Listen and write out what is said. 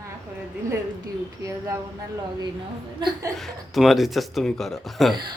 না করে দিলে ডিউটিও যাবো না, লগ ইনও হবে না। তোমার রিচার্জ তুমি করো।